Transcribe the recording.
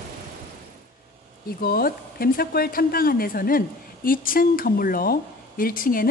이곳 뱀사골 탐방 안내소는 2층 건물로 1층에는